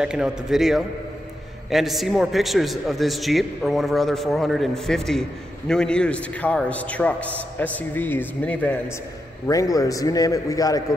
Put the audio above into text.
Checking out the video. And to see more pictures of this Jeep or one of our other 450 new and used cars, trucks, SUVs, minivans, Wranglers, you name it, we got it. Go